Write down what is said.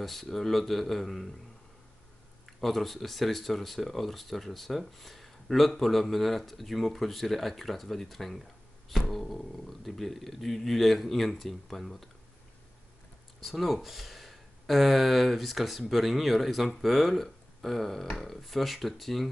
Load størrelse, ordrestørrelse. Load på load mener at du må produsere akkurat hva du trenger. Så du lærer ingenting på en måte. Så nå vi skal begynne gjøre eksempel. Første ting.